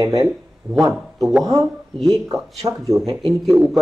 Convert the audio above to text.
ML1। तो वहां ये कक्षक जो है इनके ऊपर